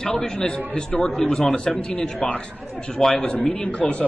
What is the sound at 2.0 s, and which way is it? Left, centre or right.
Speech, left.